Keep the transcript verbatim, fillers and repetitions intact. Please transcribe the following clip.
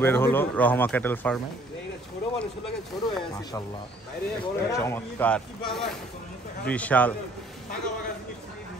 বের হলো রহমা ক্যাটেল ফার্মে। মাশাআল্লাহ, চমৎকার, বিশাল।